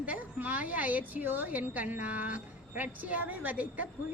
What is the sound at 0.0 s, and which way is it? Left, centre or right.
A woman's voice, right.